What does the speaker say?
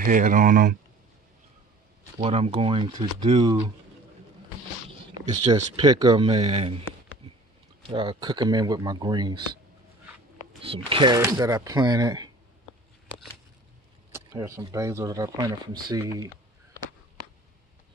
Head on them. What I'm going to do is just pick them and cook them in with my greens. Some carrots that I planted. Here's some basil that I planted from seed.